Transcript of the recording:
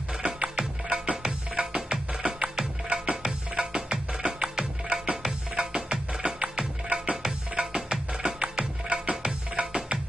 (no speech)